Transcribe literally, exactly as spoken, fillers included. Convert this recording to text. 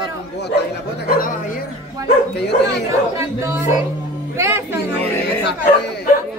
Con botas. ¿Y la bota que andabas ayer? Que yo te dije. Los tractores pesan. Y no de esa pues.